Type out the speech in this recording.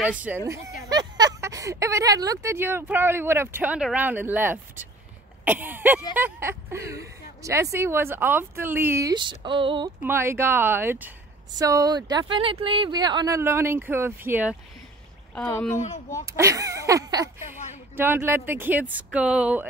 If it had looked at you, it probably would have turned around and left. Jesse was off the leash. Oh my God. So definitely we are on a learning curve here. Don't let the kids go.